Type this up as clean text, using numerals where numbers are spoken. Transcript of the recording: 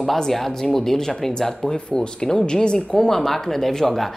Baseados em modelos de aprendizado por reforço, que não dizem como a máquina deve jogar.